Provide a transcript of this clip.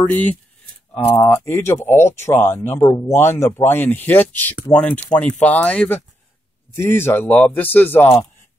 30. Age of Ultron, number 1, the Bryan Hitch, 1 in 25. These I love. This is